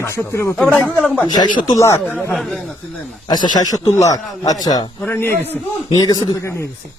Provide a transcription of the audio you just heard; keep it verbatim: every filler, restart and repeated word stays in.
সত্তরের মতো। ষাট সত্তর লাখ। আচ্ছা, ষাট সত্তর লাখ। আচ্ছা, ওরা নিয়ে গেছে। নিয়ে গেছে। ওটা নিয়ে গেছে।